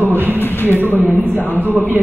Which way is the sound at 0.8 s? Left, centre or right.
Right.